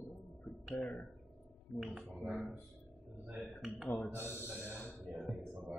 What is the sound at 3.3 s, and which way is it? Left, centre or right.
Speech, centre.